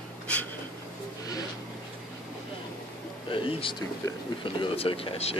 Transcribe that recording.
Hey, you stupid. We finna go to the cashier.